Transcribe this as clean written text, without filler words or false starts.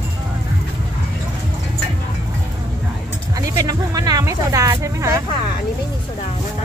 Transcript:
อันนี้เป็นน้ำผึ้งมะนาวไม่โซดาใช่ไหมคะ ใช่ค่ะ อันนี้ไม่มีโซดานะคะ